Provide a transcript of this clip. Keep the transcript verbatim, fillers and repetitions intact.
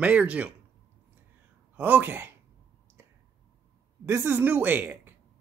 May or June. Okay. This is Newegg.